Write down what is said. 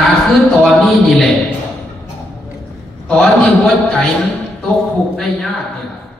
คือตอนนี้นี่แหละ ตอนที่หัวใจมันตกทุกข์ได้ยากนี่ล่ะ